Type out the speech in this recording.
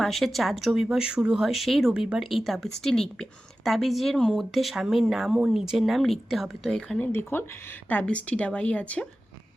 মাসে চাঁদ রবিবার শুরু হয় সেই রবিবার এই তাবিজটি লিখবে। তাবিজের মধ্যে স্বামীর নাম ও নিজের নাম লিখতে হবে। তো এখানে দেখুন তাবিজটি দেওয়াই আছে।